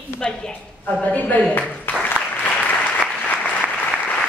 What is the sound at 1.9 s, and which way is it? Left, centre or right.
Applause, left.